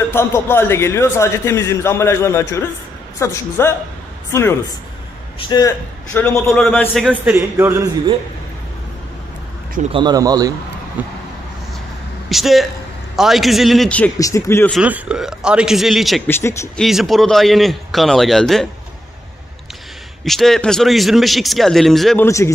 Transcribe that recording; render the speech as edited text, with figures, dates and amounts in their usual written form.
Tam toplu halde geliyor. Sadece temizliğimiz, ambalajlarını açıyoruz. Satışımıza sunuyoruz. İşte şöyle motorları ben size göstereyim. Gördüğünüz gibi. Şunu kameramı alayım. İşte A250'ni çekmiştik biliyorsunuz. R250'yi çekmiştik. Easy Pro daha yeni kanala geldi. İşte Pesaro 125X geldi elimize. Bunu çekeceğiz.